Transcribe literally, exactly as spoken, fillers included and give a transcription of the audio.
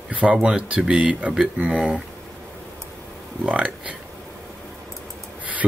If I want it to be a bit more like